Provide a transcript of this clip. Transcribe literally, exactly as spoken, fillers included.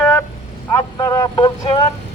আপনারা বলছেন।